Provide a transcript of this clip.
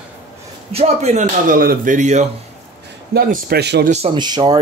Drop in another little video. Nothing special, just some short.